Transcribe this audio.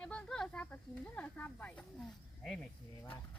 เบิ่งโทรศัพท์กับทิ้งโทรศัพท์ไว้ เฮ้ยไม่ขี่ว่า